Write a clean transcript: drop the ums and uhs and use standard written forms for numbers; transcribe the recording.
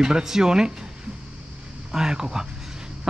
Vibrazioni. Ecco qua.